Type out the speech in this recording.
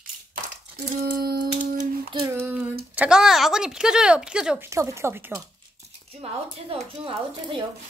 뚜룬 뚜룬. 잠깐만, 아버님 비켜줘요. 비켜줘. 비켜, 비켜, 비켜. 줌 아웃해서 여기.